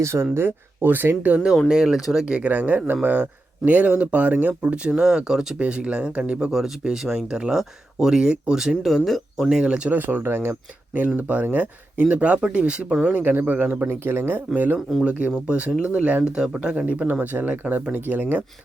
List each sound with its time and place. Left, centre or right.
0.0 s speech: right
1.6 s speech: centre
2.3 s speech: right; by 5.5 s centre
5.5 s speech: centre
6.5 s speech: centre
9.5 s speech: centre
9.9 s speech: right; by 13.1 s centre
13.1 s speech: right
15.4 s speech: centre